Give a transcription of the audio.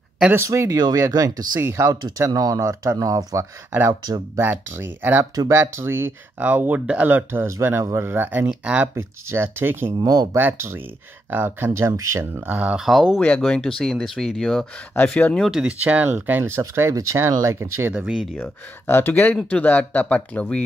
In this video, we are going to see how to turn on or turn off adaptive battery. Adaptive battery would alert us whenever any app is taking more battery consumption. How we are going to see in this video. If you are new to this channel, kindly subscribe the channel, like and share the video. To get into that particular video,